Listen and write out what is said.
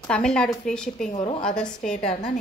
Tamil Nadu free shipping வரும். Other ஸ்டேட்டாக இருந்தால்.